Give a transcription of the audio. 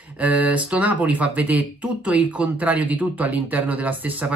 Sto Napoli fa vedere tutto il contrario di tutto all'interno della stessa partita.